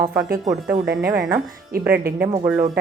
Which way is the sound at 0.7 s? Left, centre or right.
Right.